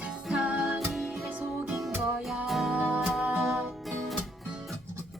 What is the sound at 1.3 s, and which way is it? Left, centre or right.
Music, right.